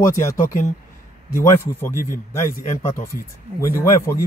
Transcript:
What you are talking, the wife will forgive him. That is the end part of it. When the wife forgives.